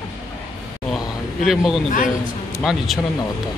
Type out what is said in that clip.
와, 이래 먹었는데 12,000원 나왔다.